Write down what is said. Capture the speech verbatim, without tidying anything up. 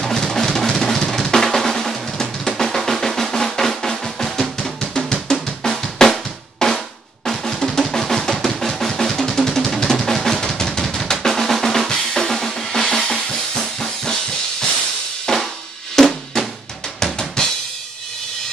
(no speech)